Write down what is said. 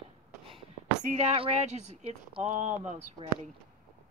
See that, Reg? It's almost ready.